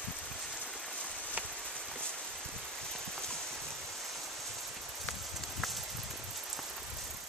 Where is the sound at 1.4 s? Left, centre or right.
Right.